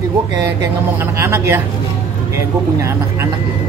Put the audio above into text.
Gue kayak ngomong anak-anak ya, kayak gue punya anak-anak gitu.